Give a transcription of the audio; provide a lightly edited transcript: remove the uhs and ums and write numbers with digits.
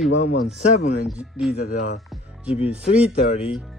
117 and these are the GB330.